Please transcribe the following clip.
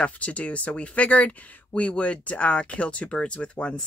To do. So we figured we would kill two birds with one.